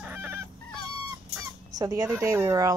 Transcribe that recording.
So the other day we were all